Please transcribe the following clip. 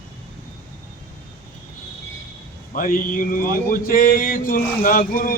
మరియు నీవు చేయుచున్న గురు.